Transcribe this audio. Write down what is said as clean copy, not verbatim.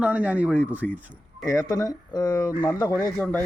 ഞാൻ ഈ വഴി ഇപ്പോൾ സ്വീകരിച്ചത്. ഏത്തന് നല്ല കൊലയൊക്കെ ഉണ്ടായി.